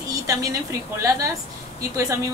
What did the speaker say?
Y también en frijoladas. Y pues a mí